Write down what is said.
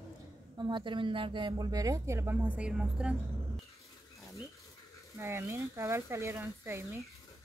Vamos a terminar de envolver esto y les vamos a seguir mostrando. Vaya, miren, cabal salieron 6,000.